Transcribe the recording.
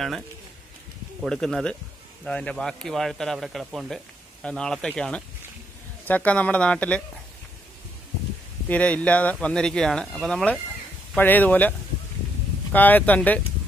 ആണ് കൊടുക്കുന്നത്. അതിന്റെ ബാക്കി വാഴത്തട അവിടെ കിടപ്പുണ്ട്, അത് നാളത്തേക്കാണ്. ചക്ക നമ്മുടെ നാട്ടിൽ തീരെ ഇല്ലാതെ വന്നിരിക്കുകയാണ്. അപ്പോൾ നമ്മൾ പഴയതുപോലെ കായത്തണ്ട്.